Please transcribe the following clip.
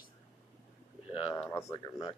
Yeah, that's like a